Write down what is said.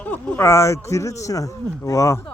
아, 그렇진 않. 와.